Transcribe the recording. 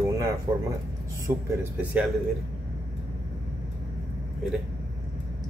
Una forma súper especial, mire. Mire.